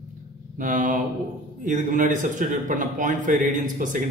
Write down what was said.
நான் இதுக்கு முன்னாடி சப்ஸ்டிடியூட் பண்ண 0.5 radians per second.